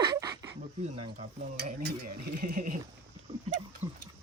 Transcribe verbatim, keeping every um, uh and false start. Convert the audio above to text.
เมื่อคืนนั่งครับลงแรงนี่แย่ดิ